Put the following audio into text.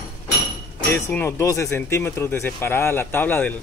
Es unos 12 centímetros de separada la tabla